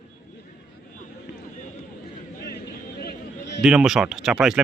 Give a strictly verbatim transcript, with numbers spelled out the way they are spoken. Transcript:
দুই নম্বর শট চাপড়া ইসলাম।